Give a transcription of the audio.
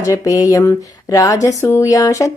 वाजपेयं राजसूया।